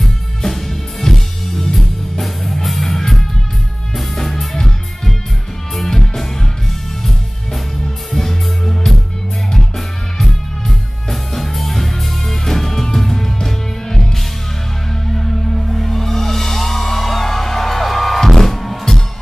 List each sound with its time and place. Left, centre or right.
0.4 s music: centre
8.1 s music: centre
15.1 s music: centre